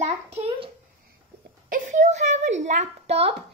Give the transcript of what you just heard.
Black thing. If you have a laptop,